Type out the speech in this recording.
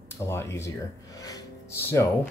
a lot easier. So.